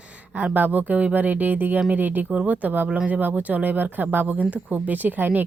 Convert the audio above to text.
আর বাবুকেও এবার রেডি, এদিকে আমি রেডি করব। তো ভাবলাম যে বাবু চলো এবার, বাবু কিন্তু খুব বেশি খায়নি।